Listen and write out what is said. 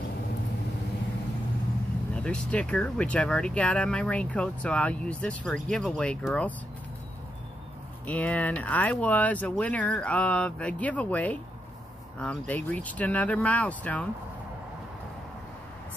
Another sticker, which I've already got on my raincoat, so I'll use this for a giveaway, girls. And I was a winner of a giveaway. They reached another milestone.